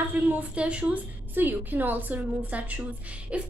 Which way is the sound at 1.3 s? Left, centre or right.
Right.